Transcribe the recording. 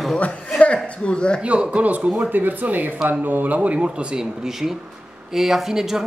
Scusa. Io conosco molte persone che fanno lavori molto semplici e a fine giornata.